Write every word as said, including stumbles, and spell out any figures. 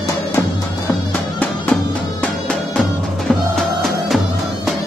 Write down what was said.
(no speech)